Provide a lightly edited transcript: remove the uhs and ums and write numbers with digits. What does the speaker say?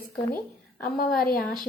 చేసుకొని అమ్మవారి.